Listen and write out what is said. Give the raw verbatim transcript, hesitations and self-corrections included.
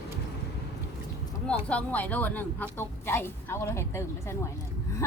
มะม่วงสองหน่วยโลหนึ่งเขาตกใจเขาก็เลยให้เติมไปสักหน่วยหนึ่ง